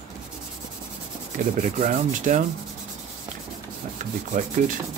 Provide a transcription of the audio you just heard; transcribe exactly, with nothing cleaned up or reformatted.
Get a bit of ground down. That can be quite good.